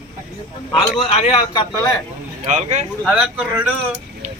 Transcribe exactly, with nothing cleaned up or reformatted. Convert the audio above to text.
వాళ్ళు అరే వాళ్ళు కట్టలే. ఎవరికి? అదే కుర్రాడు.